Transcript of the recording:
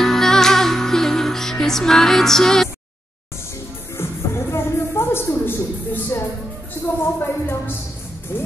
It's my chance. We krijgen nu een paddenstoelensoep, dus ze komen ook bij u langs.